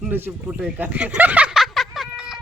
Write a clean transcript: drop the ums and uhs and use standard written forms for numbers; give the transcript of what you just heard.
नशीब कुठे आहे का?